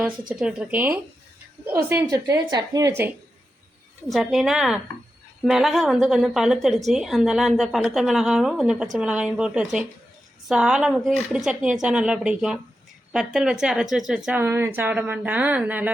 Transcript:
தோசை சுட்டுக்கிட்டு இருக்கேன். தோசையும் சுட்டு சட்னி வச்சேன். சட்னினா மிளகா வந்து கொஞ்சம் பழுத்துடுச்சு. அதனால அந்த பழுத்த மிளகாவும் கொஞ்சம் பச்சை மிளகாயும் போட்டு வச்சேன். சாலமுக்கு இப்படி சட்னி வச்சா நல்லா பிடிக்கும். வத்தல் வச்சு அரைச்சி வச்சா அவன் சாப்பிட மாட்டான். அதனால்.